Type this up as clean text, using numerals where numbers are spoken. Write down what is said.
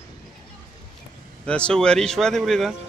دا څه وریش وادي وړي ده.